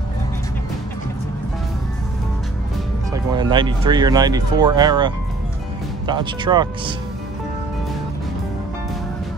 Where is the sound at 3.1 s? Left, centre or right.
Centre.